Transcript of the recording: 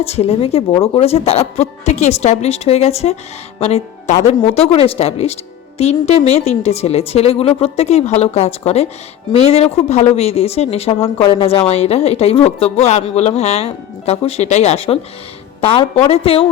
ছেলে মেয়েকে বড় করেছে, তারা প্রত্যেকে এস্টাবলিশড হয়ে গেছে, মানে তাদের মতো করে এস্টাবলিশড। তিনটে মেয়ে তিনটে ছেলে, ছেলেগুলো প্রত্যেকেই ভালো কাজ করে, মেয়েদেরও খুব ভালো বিয়ে দিয়েছে, নেশা ভাঙ করে না জামাইরা, এটাই বক্তব্য। আমি বললাম হ্যাঁ কাকু সেটাই আসল। তারপরেতেও।